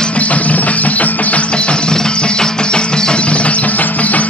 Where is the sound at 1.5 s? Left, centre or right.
Left.